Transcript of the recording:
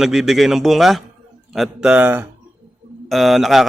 Nagbibigay ng bunga at nakaka